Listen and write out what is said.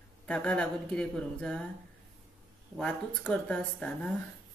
ताका लागून कितें करूंक जाय, वातूच करता आसतना.